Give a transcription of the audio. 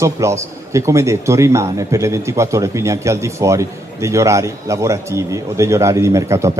Stop loss che, come detto, rimane per le 24 ore, quindi anche al di fuori degli orari lavorativi o degli orari di mercato aperto.